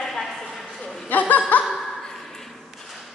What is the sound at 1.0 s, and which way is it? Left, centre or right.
Chuckle, left.